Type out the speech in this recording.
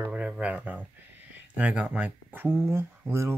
Or whatever, I don't know. Then I got my cool little